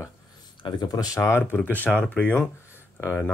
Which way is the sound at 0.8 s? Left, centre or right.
Left.